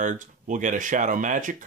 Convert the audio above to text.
We'll get a Shadow Magic.